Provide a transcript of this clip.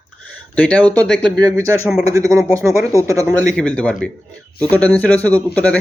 তো এটা উত্তর দেখলে বিবেক বিচার সম্পর্কে যদি কোনো প্রশ্ন করে তো উত্তরটা তোমরা লিখে ফেলতে পারবে। তো উত্তরটা নিচে রয়েছে, তো উত্তরটা।